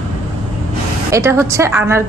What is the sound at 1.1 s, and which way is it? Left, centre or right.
Speech, centre.